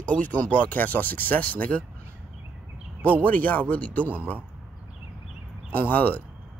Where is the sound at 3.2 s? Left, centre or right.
Left.